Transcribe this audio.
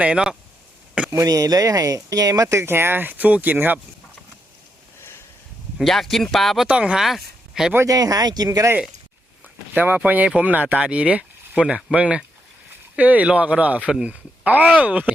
ไหนเนาะ มื้อนี้เลยให้ใหญ่มาตึกแหสู้กินครับ อยากกินปลาบ่ต้องหา ให้พ่อใหญ่หาให้กินก็ได้ แต่ว่าพ่อใหญ่ผมหน้าตาดีเด้พุ่นน่ะเบิ่งนะ เอ้ยรอก็รอเพิ่นอ้าว